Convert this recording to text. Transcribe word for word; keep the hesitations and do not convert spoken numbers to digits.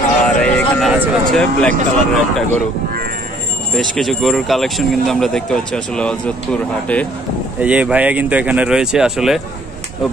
আর এখানে আছে হচ্ছে ব্ল্যাক কালারের একটা গরু। বেশ কিছু গরুর কালেকশন কিন্তু আমরা দেখতে পাচ্ছি আসলে হযরতপুর হাটে। এই যে ভাইয়া কিন্তু এখানে রয়েছে আসলে। তো।